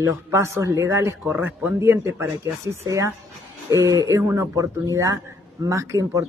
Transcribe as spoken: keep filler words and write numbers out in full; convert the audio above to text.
Los pasos legales correspondientes para que así sea, eh, es una oportunidad más que importante.